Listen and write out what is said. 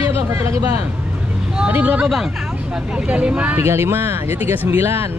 Iya bang, satu lagi bang. Tadi berapa bang? 35. 35, jadi 39.